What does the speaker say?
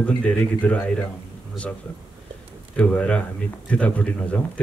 पनि धेरै गीतहरू आइरहेको हुनसक्छ, त्यो भएर हामी त्यतापट्टि नजाउँ।